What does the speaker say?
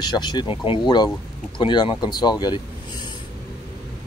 Chercher. Donc en gros là, vous prenez la main comme ça, regardez.